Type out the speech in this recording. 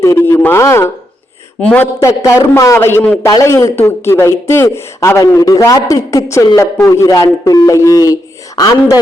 தெரியுமா? மொத்த கர்மாவையும் தலையில் தூக்கி வைத்து அவன் இடுகாட்டிற்கு செல்லப் போகிறான் பிள்ளையே. அந்த